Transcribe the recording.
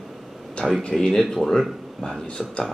다윗 개인의 돈을 많이 썼다.